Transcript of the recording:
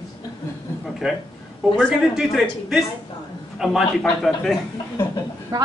Okay. What we're going to do today, this a Monty Python thing.